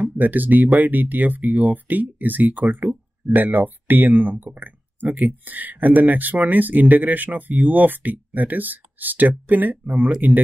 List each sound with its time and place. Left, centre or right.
0.0 s speech: right